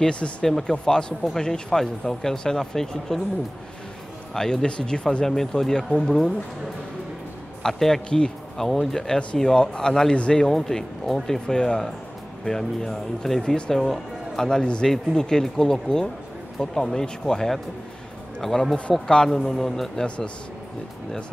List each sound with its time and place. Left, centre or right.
0.0 s speech: centre
4.3 s speech: centre
5.2 s speech: centre
7.6 s speech: centre